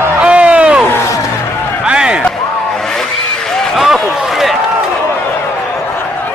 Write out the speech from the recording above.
Oh! Man! Oh, shit!